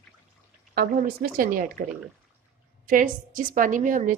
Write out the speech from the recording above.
अब हम इसमें चने ऐड करेंगे। फ्रेंड्स, जिस पानी में हमने